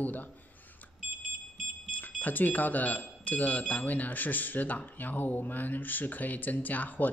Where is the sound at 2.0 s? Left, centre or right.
Left.